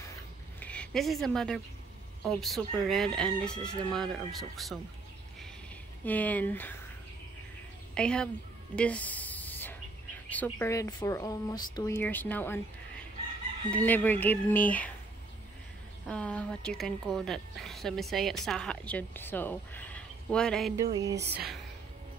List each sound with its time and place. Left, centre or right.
0.6 s speech: centre
6.0 s speech: centre
7.9 s a woman's voice: centre
8.7 s a sound: centre
10.3 s speech: centre
16.1 s speech: centre
20.7 s a sound: centre
21.2 s speech: right